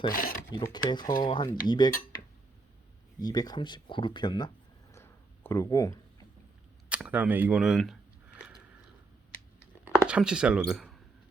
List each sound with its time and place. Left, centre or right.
0.1 s speech: left
0.5 s speech: centre
3.2 s speech: centre
4.9 s a sound: centre
6.9 s a sound: centre
10.1 s speech: centre